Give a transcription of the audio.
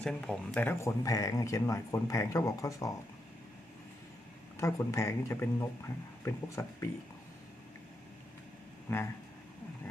เส้นผม แต่ถ้าขนแผงเขียนหน่อยขนแผงชอบออกข้อสอบ ถ้าขนแผงนี่จะเป็นนกฮะเป็นพวกสัตว์ปีก นะ